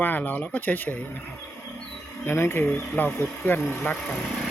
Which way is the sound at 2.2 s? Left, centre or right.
Left.